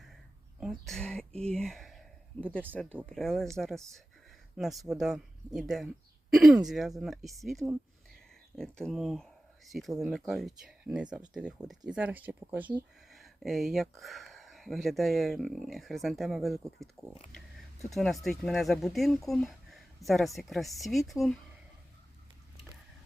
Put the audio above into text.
От і буде все добре. Але зараз у нас вода йде зв'язана із світлом, тому світло вимикають, не завжди виходить. І зараз ще покажу, як виглядає хризантема великоквіткова. Тут вона стоїть в мене за будинком. Зараз якраз світло.